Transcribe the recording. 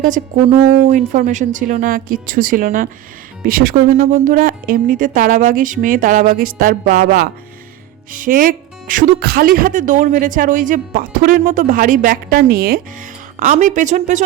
কাছে কোনো ইনফরমেশন ছিল না, কিচ্ছু ছিল না। বিশ্বাস করবেন না বন্ধুরা, এমনিতে তারাবাগিস মেয়ে, তারাবাগিস তার বাবা, সে শুধু খালি হাতে দৌড় মেরেছে। আর ওই যে পাথরের মতো ভারী ব্যাগটা নিয়ে আমি পেছন পেছন।